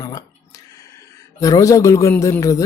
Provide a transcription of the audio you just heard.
இந்த ரோஜா குல்கந்துன்றது.